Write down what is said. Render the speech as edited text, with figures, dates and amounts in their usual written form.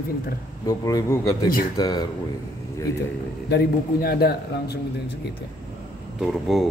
Filter. 20.000 ganti filter. Wih, iya, Itu. Iya. Dari bukunya ada langsung gitu segitu. Turbo.